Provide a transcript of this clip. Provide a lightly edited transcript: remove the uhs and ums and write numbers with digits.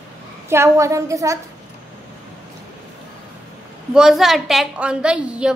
क्या हुआ था उनके साथ? Was the attack on the